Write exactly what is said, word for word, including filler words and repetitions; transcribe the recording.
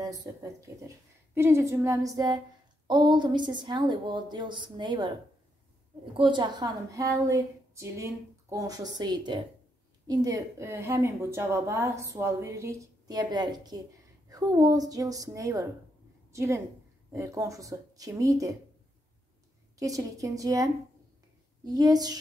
Söhbət gedir. Birinci cümləmizdə Old Missus Henley was Jill's neighbor. Qoca xanım Henley Jillin qonşusu idi. İndi e, həmin bu cavaba sual veririk. Deyə bilərik ki, Who was Jill's neighbor? Jillin e, qonşusu kim idi? Keçirik ikinciyə. Yes,